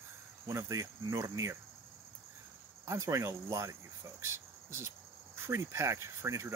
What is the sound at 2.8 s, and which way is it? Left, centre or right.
Speech, right.